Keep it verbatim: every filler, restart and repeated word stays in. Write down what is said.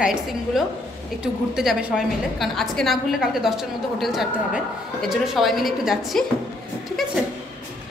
Site সিনগুলো একটু ঘুরতে যাবে সবাই মিলে, কারণ আজকে না ঘুরলে কালকে দশটার মধ্যে হোটেল ছাড়তে হবে, এর জন্য সবাই মিলে একটু যাচ্ছি, ঠিক আছে।